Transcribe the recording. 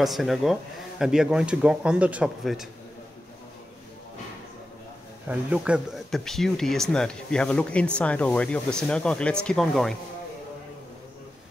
Synagogue, and we are going to go on the top of it. And look at the beauty, isn't that? We have a look inside already of the synagogue. Let's keep on going.